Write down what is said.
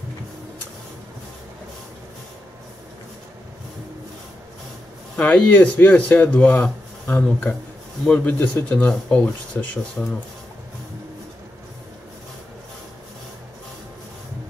А есть версия 2. А ну-ка. Может быть, действительно получится сейчас оно.